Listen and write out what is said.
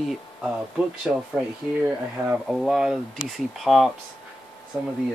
Bookshelf right here, I have a lot of DC Pops, some of the